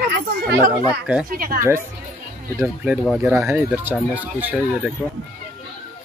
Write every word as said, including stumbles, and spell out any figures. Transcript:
अलग अलग का ड्रेस। इधर प्लेट वगैरह है, इधर चम्मच कुछ है, ये देखो।